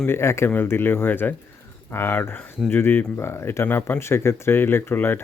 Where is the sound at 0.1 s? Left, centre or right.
Left.